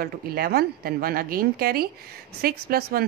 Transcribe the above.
To 11, then 1 again carry, 6 plus 1.